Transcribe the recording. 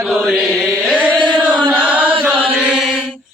করে।